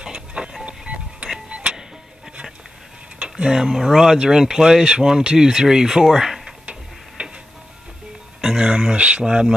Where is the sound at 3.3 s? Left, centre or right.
Centre.